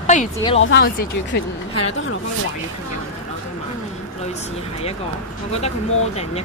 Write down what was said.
不如自己攞翻個自主權。係啦，都係攞翻個話語權嘅問題咯，同埋類似係一個，我覺得佢 more than 一。